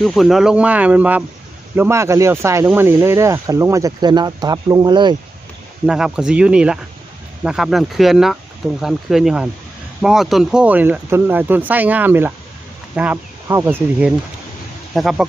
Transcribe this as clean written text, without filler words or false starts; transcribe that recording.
คือพุ่นเนาะลงมาแม่นบ่ครับ ลงมาก็เลี้ยวซ้ายลงมานี่เลยเด้อ คันลงมาจากเขื่อนเนาะ ตับลงมาเลยนะครับ ก็สิอยู่นี่ละนะครับ นั่นเขื่อนเนาะ ตรงสันเขื่อนอยู่หั่น มาฮอดต้นโพธิ์นี่ละ ต้นไทรงามนี่ละนะครับ เฮาก็สิเห็นนะครับ